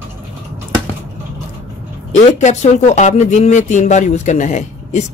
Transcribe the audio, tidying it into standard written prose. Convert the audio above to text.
एक कैप्सूल को आपने दिन में 3 बार यूज करना है। इस